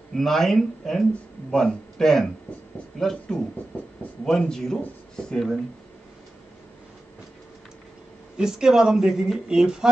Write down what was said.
9 and 1 10 plus 2 107। इसके बाद हम देखेंगे